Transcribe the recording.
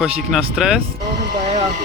Kosik na stres. No chyba ja.